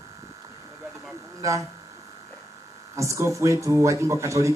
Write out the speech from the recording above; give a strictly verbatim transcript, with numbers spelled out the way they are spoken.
Edward Mapunda, askofu wetu wa Jimbo Katoliki.